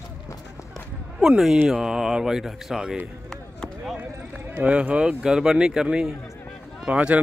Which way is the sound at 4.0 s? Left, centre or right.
Right.